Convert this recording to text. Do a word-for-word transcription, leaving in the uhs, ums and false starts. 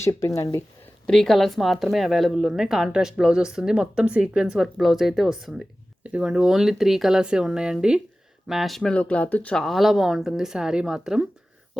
Shipping అండి. Three colours మాత్రమే available ఉన్నాయి. కాంట్రాస్ట్ బ్లౌజ్ వస్తుంది. మొత్తం sequence work blouse అయితే వస్తుంది. ఇదిగోండి, ఓన్లీ త్రీ కలర్సే ఉన్నాయండి. మ్యాష్మెలో క్లాత్ చాలా బాగుంటుంది శారీ మాత్రం.